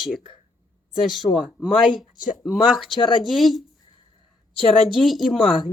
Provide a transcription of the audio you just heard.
Це що? Маг-чародій? Чародій і маг.